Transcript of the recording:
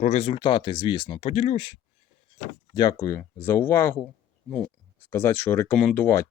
Про результати, звісно, поділюсь. Дякую за увагу. Ну, сказати, що рекомендувати.